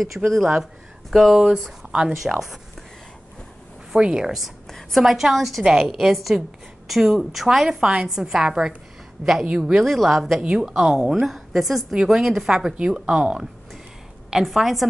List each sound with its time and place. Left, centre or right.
0.0 s a woman's voice: centre
1.8 s a woman's voice: centre
2.2 s a woman's voice: centre
3.9 s a woman's voice: centre
4.6 s a woman's voice: centre
10.4 s a woman's voice: centre
11.2 s a woman's voice: centre
12.7 s speech: centre
14.3 s a woman's voice: centre